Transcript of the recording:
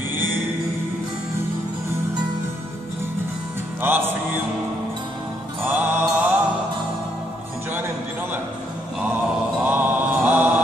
You. Ah, for you. Ah. You can join in, do you know that? Ah.